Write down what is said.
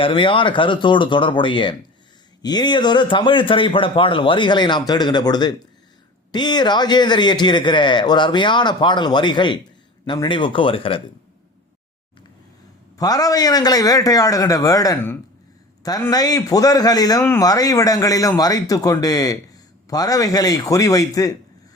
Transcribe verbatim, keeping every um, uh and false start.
அருமையான கருத்தோடு தொடர்புடைய இனியதொரு தமிழ் திரைப்பட பாடல் வரிகளை நாம் தேடுகின்ற பொழுது டி ராஜேந்தர் இயற்றியிருக்கிற ஒரு அருமையான பாடல் வரிகள் நம் நினைவுக்கு வருகிறது. பறவை இனங்களை வேட்டையாடுகின்ற வேடன் தன்னை புதர்களிலும் மறைவிடங்களிலும் மறைத்து கொண்டு பறவைகளை குறிவைத்து.